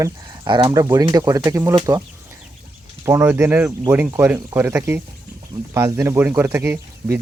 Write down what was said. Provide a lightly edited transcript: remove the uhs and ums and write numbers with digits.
আর আমরা বোর্ডিংটা করে থাকি মূলত 15 দিনের বোর্ডিং করে থাকি, 5 দিনের বোর্ডিং করে থাকি, 20।